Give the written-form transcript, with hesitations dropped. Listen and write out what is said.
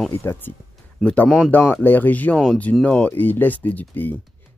Étatique, notamment dans les régions du nord et l'est du pays.